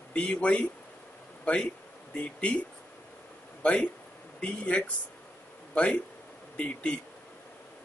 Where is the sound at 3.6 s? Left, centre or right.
Centre.